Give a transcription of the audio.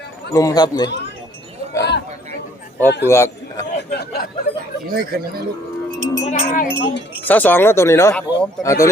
หนุ่มครับนี่ พอเปลือก เงยขึ้นนะแม่ลูก 22 เนาะตัวนี้เนาะ ครับผม ตัว